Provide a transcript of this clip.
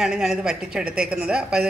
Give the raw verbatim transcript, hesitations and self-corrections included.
ആണ് ഞാനിത് വറ്റിച്ചെടുത്തേക്കുന്നത്. അപ്പോൾ ഇത്.